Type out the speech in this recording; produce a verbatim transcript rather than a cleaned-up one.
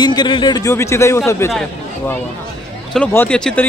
दीन के रिलेटेड जो भी चीज़ है वो सब बेच रहे हैं। वाह वाह, चलो बहुत ही अच्छी तरीके।